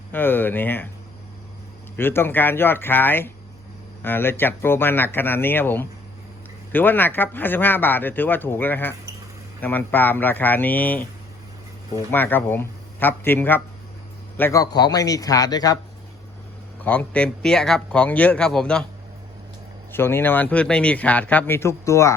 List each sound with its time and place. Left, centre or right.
0.1 s speech: centre
2.0 s speech: centre
12.1 s speech: centre
16.8 s speech: centre
19.9 s speech: centre